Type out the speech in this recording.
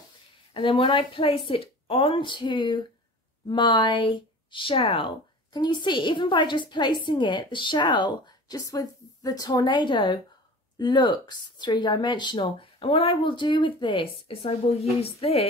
And then when I place it onto my shell, can you see, even by just placing it, the shell, just with the tornado, looks three-dimensional. And what I will do with this is I will use this.